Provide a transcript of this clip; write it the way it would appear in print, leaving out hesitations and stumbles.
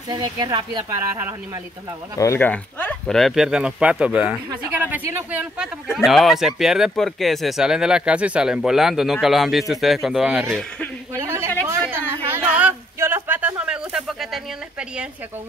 Se ve que es rápida para agarrar a los animalitos la Olga. Olga, por ahí pierden los patos, ¿verdad? Así que los vecinos cuidan los patos porque... No, se pierden porque se salen de la casa y salen volando. Nunca los han visto ustedes cuando van arriba. No, yo los patos no me gustan porque tenía una experiencia con